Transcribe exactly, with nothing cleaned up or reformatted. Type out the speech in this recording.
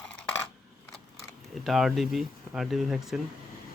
এটা RDB, RDB vaccine.